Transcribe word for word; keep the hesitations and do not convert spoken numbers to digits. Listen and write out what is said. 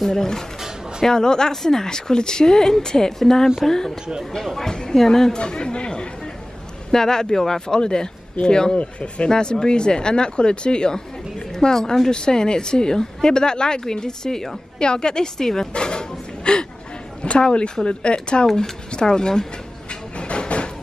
Yeah, look, that's a nice coloured shirt, isn't it? For nine pounds. Yeah, no. Now that'd be alright for holiday. for you. Yeah, No, for Nice and breezy. And that coloured suit you. Well, I'm just saying it suit you. Yeah, but that light green did suit you. Yeah, I'll get this, Stephen. Towely coloured, uh, towel styled one.